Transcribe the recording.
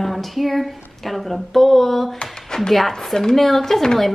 Around here, got a little bowl, got some milk. Doesn't really